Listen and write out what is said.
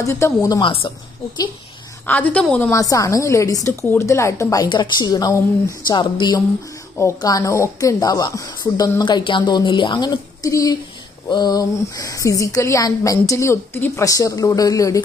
ആദ്യത്തെ 3 മാസം. ഓക്കെ, ആദ്യത്തെ 3 മാസമാണ് ലേഡീസിന് കൂടുതലായിട്ടും ഭയങ്കര ക്ഷീണവും ഛർദിയും ഓക്കാനോ ഒക്കെ ഉണ്ടാവുക. ഫുഡൊന്നും കഴിക്കാൻ തോന്നില്ല. അങ്ങനെ ഒത്തിരി physically and mentally ഒത്തിരി പ്രഷറിലൂടെ ഒരു ലേഡി.